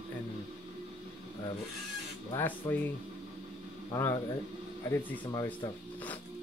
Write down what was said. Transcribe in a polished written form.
And lastly, I don't know, I did see some other stuff.